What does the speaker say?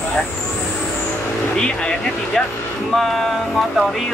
Ya. Jadi airnya tidak mengotori